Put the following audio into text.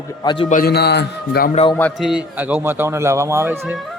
આજુબાજુના ગામડાઓમાંથી આ ગૌ માતાઓને લાવવામાં આવે છે.